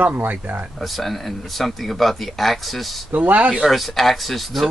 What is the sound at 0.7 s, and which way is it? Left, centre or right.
Speech, centre.